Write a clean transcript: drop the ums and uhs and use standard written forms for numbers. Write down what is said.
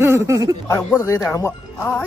哎，我这个也带上馍。哎。